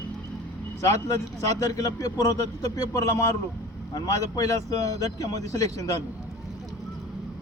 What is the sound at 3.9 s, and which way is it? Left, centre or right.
A man's voice, left.